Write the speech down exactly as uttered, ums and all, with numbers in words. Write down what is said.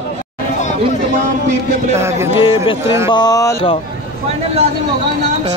इन तमाम टीम के प्लेयर। ये बेहतरीन बॉल।